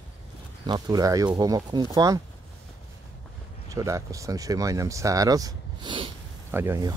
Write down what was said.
Naturál jó homokunk van. Csodálkoztam is, hogy majdnem száraz. Nagyon jó.